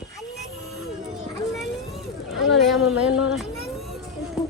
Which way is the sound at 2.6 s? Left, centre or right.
Centre.